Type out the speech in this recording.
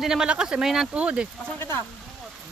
Hindi na malakas eh, may tuhod eh. Asan kita?